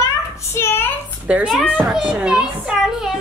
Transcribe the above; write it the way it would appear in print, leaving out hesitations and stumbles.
There's instructions. On him.